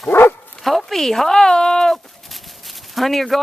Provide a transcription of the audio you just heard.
Hopey, Hope! Honey, you're going.